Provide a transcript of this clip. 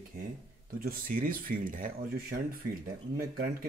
देखें तो जो सीरीज फील्ड है और जो शंट फील्ड है उनमें करंट के